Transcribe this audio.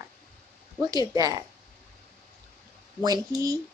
Look at that. When he